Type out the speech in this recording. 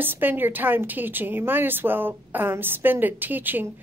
Spend your time teaching. You might as well spend it teaching.